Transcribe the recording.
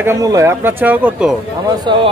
টাকা মূল্য। আপনার চাওয়া কত? আমার চাওয়া।